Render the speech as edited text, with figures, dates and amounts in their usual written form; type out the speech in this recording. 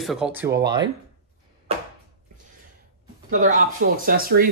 Difficult to align. Another optional accessory,